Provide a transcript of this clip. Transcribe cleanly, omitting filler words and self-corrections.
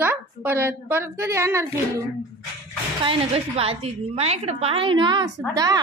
का परत परत कधी येणार पिल्लू? काय ना कशी पाहती माझ्याकडे पाय ना सुद्धा.